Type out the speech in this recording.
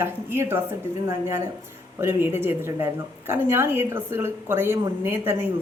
ഈ ഡ്രസ്സ് ഇട്ടിട്ട് ഞാൻ ഒരു വീഡിയോ ചെയ്തിട്ടുണ്ടായിരുന്നു. കാരണം ഞാൻ ഈ ഡ്രസ്സുകൾ കുറേ മുന്നേ തന്നെ യൂസ്